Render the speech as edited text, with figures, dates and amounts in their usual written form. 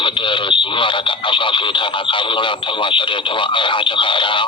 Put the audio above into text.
เตฤาษีวรตะอัปปะเปธานาคาเบื้องล่างธรรมะเสด็จธรรมะอรหังจักขะอรหัง